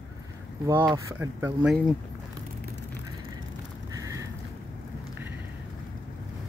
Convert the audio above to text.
Wharf at Balmain.